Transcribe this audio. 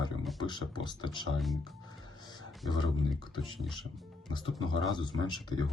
Пише постачальник, виробник, точніше. Наступного разу зменшити його.